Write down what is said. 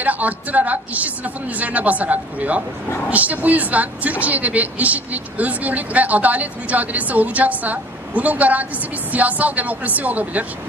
Arttırarak işçi sınıfının üzerine basarak duruyor. İşte bu yüzden Türkiye'de bir eşitlik, özgürlük ve adalet mücadelesi olacaksa bunun garantisi bir siyasal demokrasi olabilir.